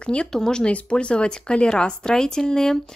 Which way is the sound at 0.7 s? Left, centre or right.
Left.